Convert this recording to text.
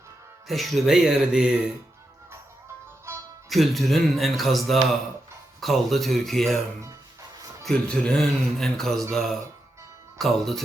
Teşrübe yerdi. Kültürün enkazda kaldı Türkiye'm. Kültürün enkazda kaldı.